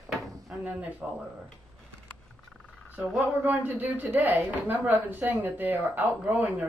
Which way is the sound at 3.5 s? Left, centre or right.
Right.